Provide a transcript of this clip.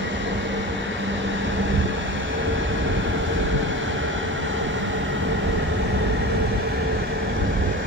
(no speech)